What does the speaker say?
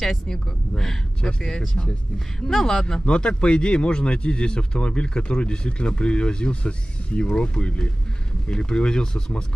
Частнику. Да, частник Вот я о чем. Частник. Ну ладно. Ну а так, по идее, можно найти здесь автомобиль, который действительно привозился с Европы или привозился с Москвы.